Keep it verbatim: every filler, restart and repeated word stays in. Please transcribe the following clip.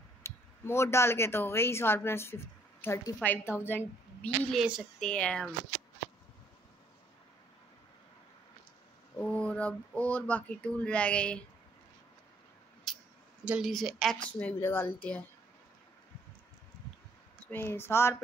Mode डाल के तो वही sharpness thirty five thousand भी ले सकते हैं हम। और अब और बाकी टूल रह गए, जल्दी से एक्स में भी लगा लेते हैं। इसमें शार्प।